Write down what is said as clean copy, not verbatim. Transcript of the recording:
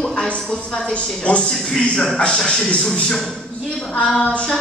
Այս կորսված էշերը։ On s'épuise à chercher des solutions. Եվ շատ